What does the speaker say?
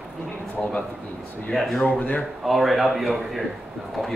It's all about the E. So you're over there? All right, I'll be over here. No, I'll be